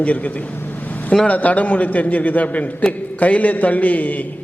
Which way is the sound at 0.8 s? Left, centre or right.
Left.